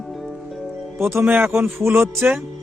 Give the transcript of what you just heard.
প্রথমে এখন ফুল হচ্ছে।